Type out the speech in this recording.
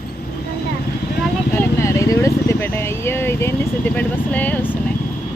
కరీంనగర్. ఇది కూడా సిద్దిపేట. అయ్యో, ఇదేంది సిద్దిపేట బస్సులే వస్తున్నాయి.